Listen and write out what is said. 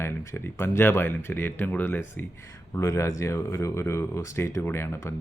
ആയാലും ശരി, പഞ്ചാബ് ആയാലും ശരി, ഏറ്റവും കൂടുതൽ SC ഉള്ളൊരു രാജ്യം, ഒരു സ്റ്റേറ്റ് കൂടിയാണ്.